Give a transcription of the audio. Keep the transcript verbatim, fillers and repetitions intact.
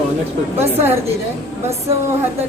Bus ಹರಿದಿದೆ. Bus ಹರಿದ.